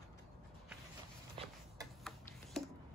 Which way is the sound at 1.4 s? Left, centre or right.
Centre.